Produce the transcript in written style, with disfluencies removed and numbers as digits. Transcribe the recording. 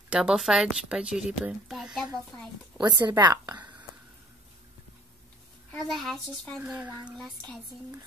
Double Fudge by Judy Blume? Yeah, Double Fudge. What's it about? How the Hatchers find their long lost cousins.